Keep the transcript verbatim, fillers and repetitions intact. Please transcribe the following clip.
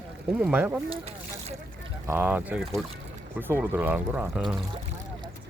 어머, 많이 봤네. 아, 저기 돌, 굴 속으로 들어가는구나. 어.